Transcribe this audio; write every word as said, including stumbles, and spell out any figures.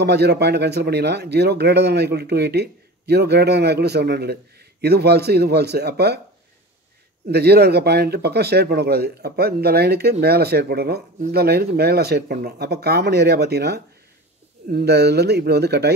Comma zero point consider பண்ணிங்கன்னா zero greater than equal to two eighty, zero greater than equal seven hundred. இதுவும் falls, இதுவும் falls. அப்போ இந்த zero இருக்க point பக்கம் ஷேட் பண்ணக்கூடாது. அப்போ இந்த லைனுக்கு மேலே ஷேட் பண்ணணும், இந்த லைனுக்கு மேலே ஷேட் பண்ணணும். அப்போ காமன் ஏரியா பார்த்தீங்கன்னா இந்த இதுலேருந்து இப்படி வந்து கட்டாகி.